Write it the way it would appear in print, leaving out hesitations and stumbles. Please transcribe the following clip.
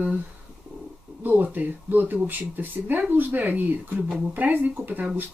Ноты. Ноты, в общем-то, всегда нужны, они к любому празднику, потому что